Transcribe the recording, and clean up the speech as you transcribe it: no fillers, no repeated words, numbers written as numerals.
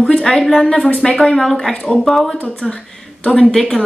Goed uitblenden. Volgens mij kan je hem wel ook echt opbouwen tot er toch een dikke